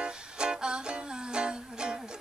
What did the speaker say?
(no speech)